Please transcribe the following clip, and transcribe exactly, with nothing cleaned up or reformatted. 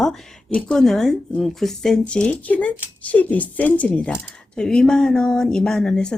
입구는 구 센티미터, 키는 십이 센티미터입니다. 이만 원, 이만 원에서.